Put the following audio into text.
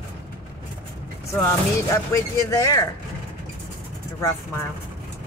So I'll meet up with you there. The rough mile.